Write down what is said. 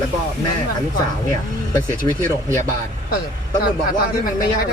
แล้วก็แม่กับลูกสาวเนี่ยไปเสียชีวิตที่โรงพยาบาล ตำรวจบอกว่าเรื่องนี้ไม่ยาก